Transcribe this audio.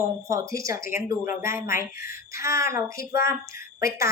พอที่จะเลี้ยงดูเราได้ไหม ถ้าเราคิดว่าไปตาย